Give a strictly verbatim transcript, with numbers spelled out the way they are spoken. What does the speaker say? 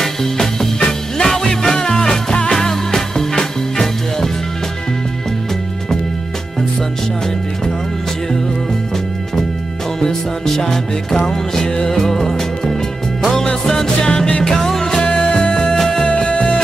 Now we've run out of time. You're dead. And sunshine becomes you. Only sunshine becomes you. Only sunshine becomes you.